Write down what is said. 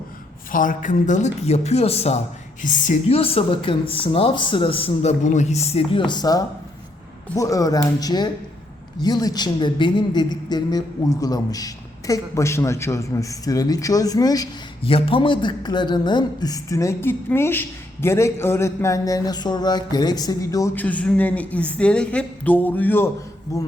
Farkındalık yapıyorsa, hissediyorsa, bakın sınav sırasında bunu hissediyorsa bu öğrenci yıl içinde benim dediklerimi uygulamış. Tek başına çözmüş, süreli çözmüş, yapamadıklarının üstüne gitmiş, gerek öğretmenlerine sorarak gerekse video çözümlerini izleyerek hep doğruyu bulmuş.